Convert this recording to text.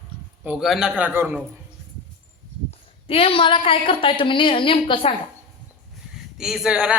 उगा नकरा करू नको. ते मला काय करताय तुम्ही नेमकं सांगा. ती सगळं.